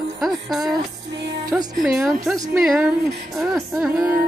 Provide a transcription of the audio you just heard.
Trust me, trust me.